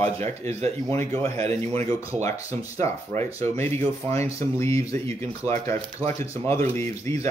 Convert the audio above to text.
Project is that you want to go ahead and you want to go collect some stuff, right? So maybe go find some leaves that you can collect. I've collected some other leaves. These